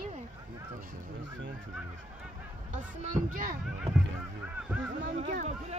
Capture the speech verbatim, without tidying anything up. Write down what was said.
Değil mi? Son turdur. Asım amca. Geldi. Asım amca.